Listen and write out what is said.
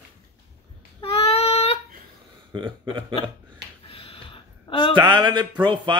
Styling and profiling.